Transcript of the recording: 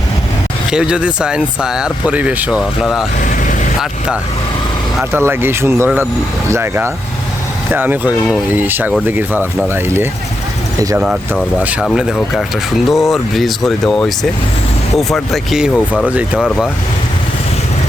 কেউ যদি চাইন ছায়ার পরিবেশও আপনারা আটার লাগি সুন্দর একটা জায়গা, তে আমি কইমু ই সাগর দিঘির পার আপনারা আইলে এখানো আটতা পারবা। আর সামনে দেখউক্কা একটা সুন্দর ব্রিজ করি দেওয়া অইছে, অউ পার থাকি হউ পারও যাইতা পারবা।